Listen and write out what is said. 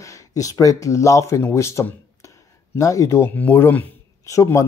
Spread love and wisdom. Na etu morom sob manu.